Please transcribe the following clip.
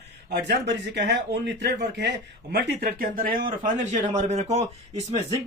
Design बरीजी का है, only thread work है, मल्टी थ्रेड के अंदर है। और फाइनल शेड हमारे बहनों को इसमें जिंक।